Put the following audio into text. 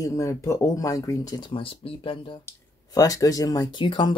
I'm going to put all my ingredients into my speed blender. First goes in my cucumber.